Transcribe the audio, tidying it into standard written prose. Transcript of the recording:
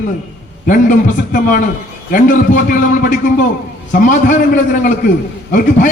രണ്ടും പ്രസക്തമാണ്. രണ്ട് റിപ്പോർട്ടുകൾ നമ്മൾ പഠിക്കുമ്പോൾ സമാധാനമില്ല ജനങ്ങൾക്ക്, അവർക്ക്.